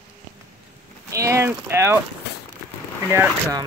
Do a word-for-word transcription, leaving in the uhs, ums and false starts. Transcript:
And out. And out it comes.